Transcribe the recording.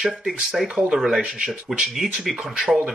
Shifting stakeholder relationships which need to be controlled.